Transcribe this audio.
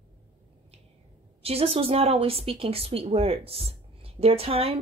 Jesus was not always speaking sweet words. There are times